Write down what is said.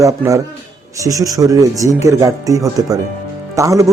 আপনার শিশুর শরীরে জিঙ্কের ঘাটতি হতে পারে। তাহলে।